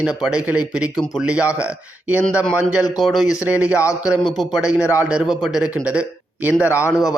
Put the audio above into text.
படைகளை பிரிக்கும் புள்ளியாக இந்த மஞ்சள் கோடு இஸ்ரேலிய ஆக்கிரமிப்பு படையினரால் நிறுவப்பட்டிருக்கின்றது. இந்த இராணுவ